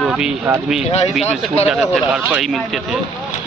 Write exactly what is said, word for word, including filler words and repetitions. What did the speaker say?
जो भी आदमी बीच में छूट जाते थे घर पर ही मिलते थे।